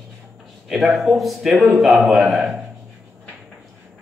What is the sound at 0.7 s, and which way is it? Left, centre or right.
Speech, centre.